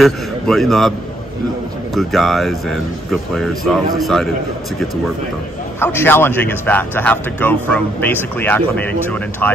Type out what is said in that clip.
But, you know, good guys and good players, so I was excited to get to work with them. How challenging is that to have to go from basically acclimating to an entire